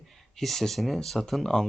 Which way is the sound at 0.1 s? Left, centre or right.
Centre.